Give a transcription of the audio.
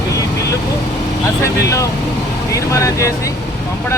ఈ బిల్లుకు అసెంబ్లీలో తీర్మానం చేసి పంపడం.